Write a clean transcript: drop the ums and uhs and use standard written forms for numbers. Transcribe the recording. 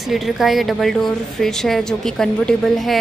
Litre का ये double door fridge है जो कि कन्वर्टेबल है।